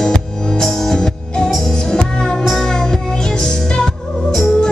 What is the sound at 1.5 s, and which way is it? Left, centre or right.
Music, centre.